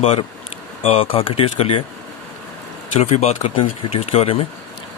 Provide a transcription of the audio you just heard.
बार खा के टेस्ट कर लिया है। चलो फिर बात करते हैं इसके टेस्ट के बारे में।